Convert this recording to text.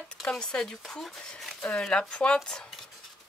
Comme ça du coup, la pointe.